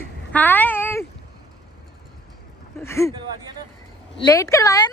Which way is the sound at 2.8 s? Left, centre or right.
Centre.